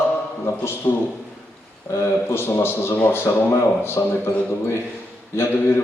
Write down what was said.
На посту, пост у нас називався Ромео, самий передовий. Я довірив.